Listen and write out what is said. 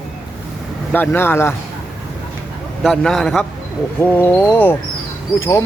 ด้านหน้าล่ะ ด้านหน้านะครับ โอ้โห ผู้ชม